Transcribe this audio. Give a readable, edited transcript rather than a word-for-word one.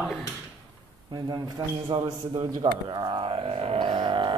No i tam w ten zaraz się dowiedziałem.